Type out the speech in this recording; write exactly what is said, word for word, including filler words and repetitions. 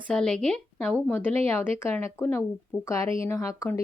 ಮಸಾಲೆಗೆ ನಾವು ಮೊದಲೇ ಯಾವುದೇ ಕಾರಣಕ್ಕೂ ನಾವು ಉಪ್ಪು ಖಾರ ಏನೂ ಹಾಕ್ಕೊಂಡು.